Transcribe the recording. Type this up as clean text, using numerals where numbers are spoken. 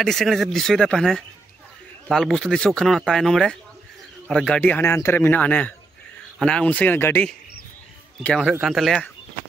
ᱟᱹᱰᱤ ᱥᱟᱺᱜᱤᱧ ᱨᱮ ᱫᱤᱥᱟᱹᱭ ᱫᱟ ᱯᱮ, ᱦᱟᱱᱮ ᱞᱟᱞ ᱵᱚᱥᱛᱟ ᱫᱤᱥᱟᱹᱜ ᱠᱟᱱᱟ ᱚᱱᱟ ᱛᱟᱭᱱᱚᱢ ᱨᱮ᱾ ᱟᱨ ᱜᱟᱹᱰᱤ ᱦᱟᱱᱮ ᱦᱟᱱᱛᱮ ᱨᱮ ᱢᱮᱱᱟᱜᱼᱟ, ᱦᱟᱱᱮ ᱩᱱ ᱥᱟᱺᱜᱤᱧ ᱜᱟᱹᱰᱤ ᱠᱮᱢᱮᱨᱟ ᱦᱩᱭᱩᱜ ᱠᱟᱱ ᱛᱟᱞᱮᱭᱟ᱾